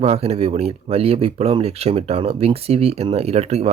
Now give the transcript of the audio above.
വാഹന വിപണിയിൽ വലിയ വിപ്ലവം ലക്ഷ്യമിട്ടാണ് വിങ്സ് EV എന്ന ഇലക്ട്രിക്.